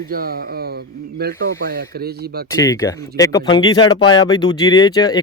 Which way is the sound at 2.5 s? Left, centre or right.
Centre.